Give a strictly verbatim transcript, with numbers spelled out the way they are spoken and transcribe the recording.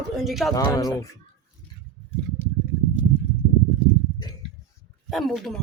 Önceki aldıklarımız Tamam öyle olsun. Ben buldum abi.